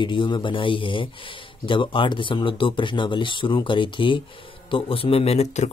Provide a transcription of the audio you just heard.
Video में बनाई है। जब 8.2 प्रश्नावली शुरू करी थी तो उसमें मैंने।